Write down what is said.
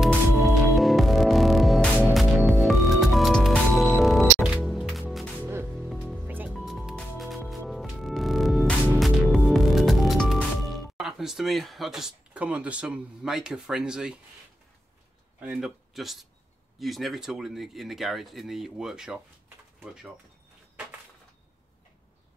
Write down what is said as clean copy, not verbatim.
What happens to me, I just come under some maker frenzy and end up just using every tool in the garage, in the workshop.